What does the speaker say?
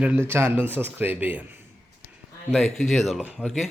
ചാനലും സബ്സ്ക്രൈബ് ചെയ്യാം, ലൈക്കും ചെയ്തോളൂ. ഓക്കെ.